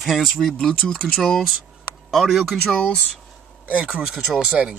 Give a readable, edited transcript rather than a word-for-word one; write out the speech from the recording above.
Hands-free Bluetooth controls, audio controls, and cruise control settings.